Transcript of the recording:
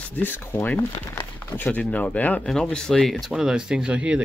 This coin, which I didn't know about, and obviously it's one of those things I hear that.